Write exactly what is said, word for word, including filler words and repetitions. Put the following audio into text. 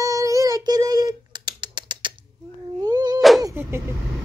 Mira, qué.